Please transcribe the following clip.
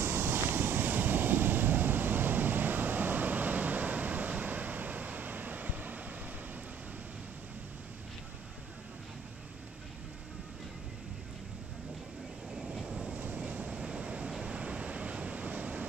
(no speech)